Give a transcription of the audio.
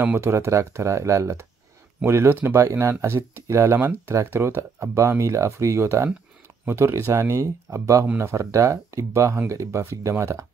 Motora tiraaktaraa ilaallata. Moodeelotni baay'inaan asitti ilaalaman tiraaktaroota abbaa miila afurii yoo ta'an, motorri isaanii abbaa humna fardaa 100 hanga 120 ta'a.